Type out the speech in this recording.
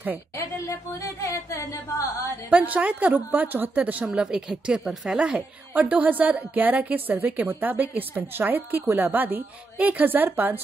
है। पंचायत का रुकबा 74.1 हेक्टेयर पर फैला है और 2011 के सर्वे के मुताबिक इस पंचायत की कुल आबादी 1500।